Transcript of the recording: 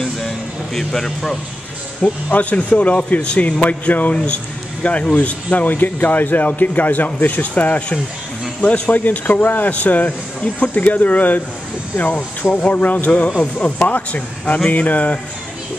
And be a better pro. Well, us in Philadelphia have seen Mike Jones, a guy who is not only getting guys out in vicious fashion. Last fight against Karass, you put together 12 hard rounds of boxing. I mean,